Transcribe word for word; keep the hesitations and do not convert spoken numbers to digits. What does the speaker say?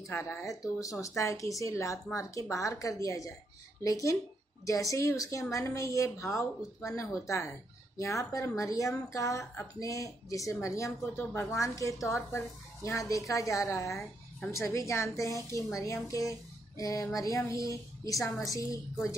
खा रहा है, तो वो सोचता है कि इसे लात मार के बाहर कर दिया जाए। लेकिन जैसे ही उसके मन में ये भाव उत्पन्न होता है, यहाँ पर मरियम का अपने, जैसे मरियम को तो भगवान के तौर पर यहाँ देखा जा रहा है। हम सभी जानते हैं कि मरियम के मरियम ही ईसा मसीह को।